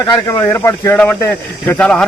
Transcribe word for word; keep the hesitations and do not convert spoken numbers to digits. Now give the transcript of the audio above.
కార్యక్రమం ఏర్పాటు చేయడం అంటే ఇక చాలా.